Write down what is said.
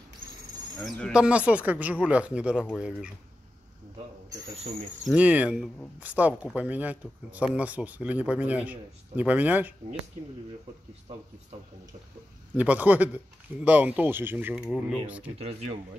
А він Там насос как в «Жигулях» недорогой, я вижу. Да, вот это все вместе. Не, ну, вставку поменять только. Сам насос. Или не поменяешь? Поменяешь, Не поменяешь? Мне скинули уже фотки вставки, вставка не подходит. Не подходит? Да, он толще, чем «Жигулевский». Не, вот тут разъем.